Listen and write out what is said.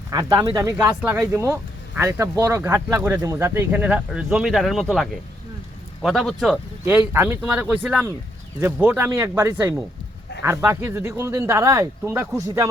আর দামি দামি গাছ লাগাই দিমু, আর একটা বড় ঘাটলা করে দিমু, যাতে এখানে জমিদারের মতো লাগে। কথা বুঝছো? এই আমি তোমারে কইছিলাম যে ভোট আমি একবারই চাইমু, আর বাকি যদি কোনোদিন দাঁড়ায় তোমরা খুশিতে।